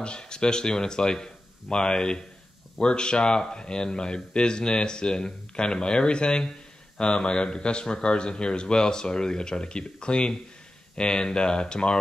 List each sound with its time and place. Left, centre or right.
0.0 s speech: centre